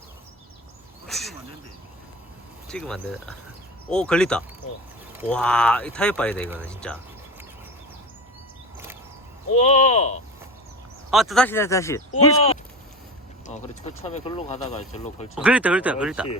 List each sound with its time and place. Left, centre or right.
1.0 s a sound: centre
2.6 s speech: centre
9.6 s speech: centre
11.1 s speech: centre
15.4 s speech: centre